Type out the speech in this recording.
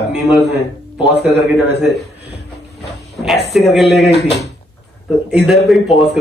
Memers में pause कर करके जब ऐसे ऐसे करके ले गई थी तो इधर पे ही पॉज।